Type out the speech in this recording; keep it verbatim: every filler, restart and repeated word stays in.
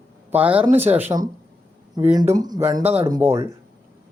പയറിന് ശേഷം വീണ്ടും വെണ്ട നടുമ്പോൾ.